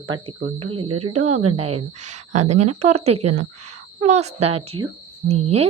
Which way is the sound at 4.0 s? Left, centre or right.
Right.